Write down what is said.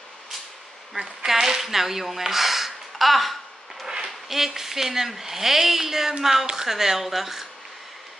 Maar kijk nou jongens. Ah, ik vind hem helemaal geweldig.